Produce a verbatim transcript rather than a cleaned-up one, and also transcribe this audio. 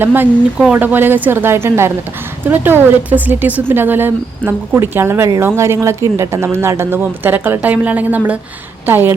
മഞ്ഞ് കോട പോലെയൊക്കെ ചെറുതായിട്ടുണ്ടായിരുന്നു കേട്ടോ. അതുപോലെ ടോയ്ലറ്റ് ഫെസിലിറ്റീസും പിന്നെ അതുപോലെ നമുക്ക് കുടിക്കാനുള്ള വെള്ളവും കാര്യങ്ങളൊക്കെ ഉണ്ട് കേട്ടോ. നമ്മൾ നടന്ന് പോകുമ്പോൾ തിരക്കുള്ള ടൈമിലാണെങ്കിൽ നമ്മൾ ടയേർഡ്.